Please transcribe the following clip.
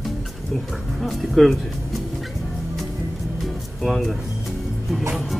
도망가. 뒷걸음질. 도망갔어.